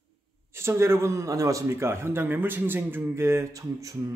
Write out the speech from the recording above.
시청자 여러분 안녕하십니까? 현장 매물 생생중계 청춘.